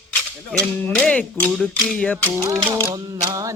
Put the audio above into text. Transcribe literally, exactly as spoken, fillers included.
എന്നെ കുടുക്കിയ പൂമോ ഒന്നാ.